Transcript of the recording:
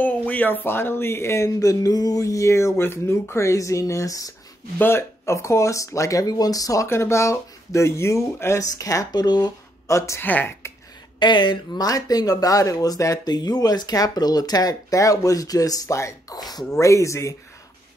We are finally in the new year with new craziness. But of course, like everyone's talking about, the U.S. Capitol attack. And my thing about it was that the U.S. Capitol attack, that was just like crazy.